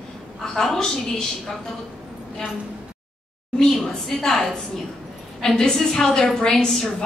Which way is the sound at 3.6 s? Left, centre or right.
Centre.